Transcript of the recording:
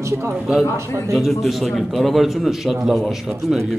Դա ձեր տեսակետ։ Կառավարությունը շատ լավ աշխատում է եւ